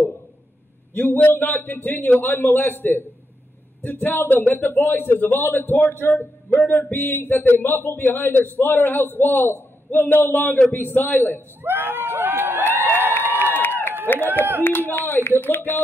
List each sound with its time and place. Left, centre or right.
0.9 s a man's voice: left
11.6 s a sound: right
13.2 s crowd: right
14.0 s a man's voice: left